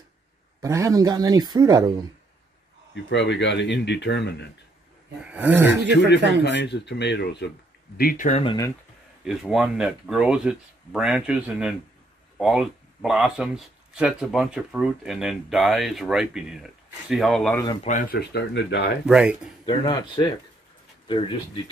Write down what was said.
But I haven't gotten any fruit out of them. You probably got an indeterminate. Yeah. There's two different kinds of tomatoes. A determinate is one that grows its branches and then all its blossoms, sets a bunch of fruit, and then dies ripening it. See how a lot of them plants are starting to die? Right. They're not sick. They're just